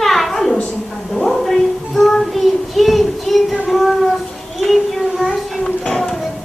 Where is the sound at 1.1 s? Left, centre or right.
Centre.